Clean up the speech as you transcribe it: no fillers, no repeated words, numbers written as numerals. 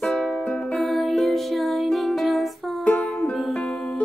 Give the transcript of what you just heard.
Are you shining just for me?